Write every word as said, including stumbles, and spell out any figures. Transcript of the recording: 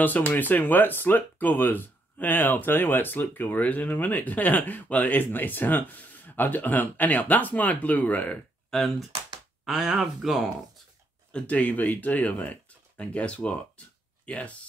Somebody was saying, where's slipcovers? Yeah, I'll tell you where slipcover is in a minute. Well, it isn't. It's, uh, I, um, anyhow, that's my Blu-ray, and I have got a D V D of it. And guess what? Yes.